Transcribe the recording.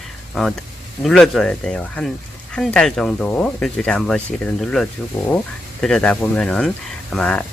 눌러줘야 돼요. 한 달 정도 일주일에 한 번씩 이렇게 눌러주고 들여다보면은 아마.